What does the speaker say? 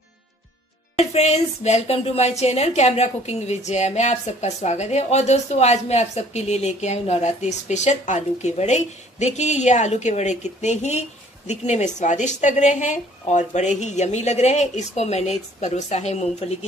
Friends, welcome to my channel camera cooking with Jaya में आप सबका स्वागत है। और दोस्तों, आज मैं आप सबके लिए लेके आई हूँ नवरात्रि स्पेशल आलू के वड़े। देखिए ये आलू के वड़े कितने ही दिखने में स्वादिष्ट लग रहे हैं और बड़े ही यमी लग रहे हैं। इसको मैंने परोसा है मूंगफली की।